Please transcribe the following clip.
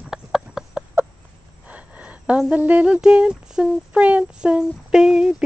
I'm the little dancing, prancing baby.